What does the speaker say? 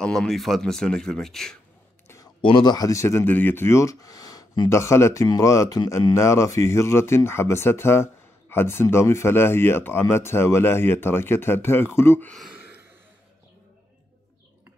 Anlamını ifade etmesine örnek vermek. Ona da hadiseden delil getiriyor. Dakhalet imra'atun en-nara fi hirratin habesetha. Hadisin devamı felâ hiye at'ametha ve lâ hiye teraketha te'kulu.